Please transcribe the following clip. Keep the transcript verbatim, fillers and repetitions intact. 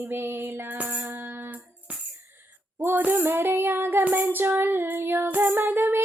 வேலா. ஓதுமறையாக மஞ்சொல் யோகமதுவே.